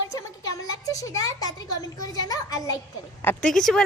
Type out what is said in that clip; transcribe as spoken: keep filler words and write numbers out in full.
আমাকে কেমন লাগছে সেটা তাড়াতাড়ি কমেন্ট করে জানাও আর লাইক করে। আর তুই কিছু বল।